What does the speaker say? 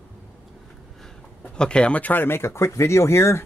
Okay, I'm going to try to make a quick video here.